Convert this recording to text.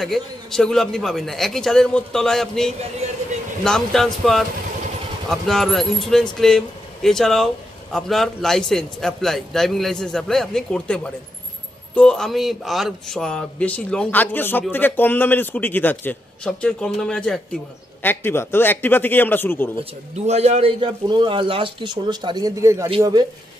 থাকে, সেগুলো আপনি পাবেন না। একই ছাদের মধ্যে তলায় আপনি নাম ট্রান্সফার, আপনার ইন্স্যুরেন্স ক্লেম, এছাড়াও আপনার licence apply, driving licence apply আপনি করতে পারেন। তো আমি আর বেশি লং। আজকে সব থেকে কম দামের স্কুটি কি থাকছে? সবচেয়ে কম দামে আছে অ্যাক্টিভা। অ্যাক্টিভা, তো অ্যাক্টিভা থেকেই আমরা শুরু করবো। আচ্ছা, 2000 এইটা 15 লাস্ট কি 16 স্টার্টিং এর দিকে গাড়ি হবে।